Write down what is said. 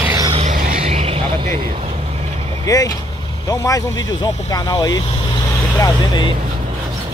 Tava terrível. Ok? Então mais um videozão pro canal aí. E trazendo aí.